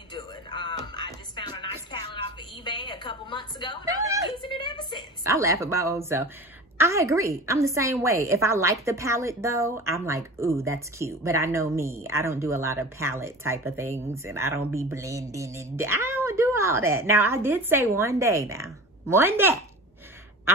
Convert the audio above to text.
Doing. I just found a nice palette off of eBay a couple months ago, and I've been using it ever since. I laugh at my own self. I agree. I'm the same way. If I like the palette though, I'm like, ooh, that's cute. But I know me, I don't do a lot of palette type of things, and I don't be blending, and I don't do all that. Now, I did say one day now, one day,